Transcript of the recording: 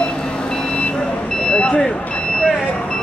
Hey, team.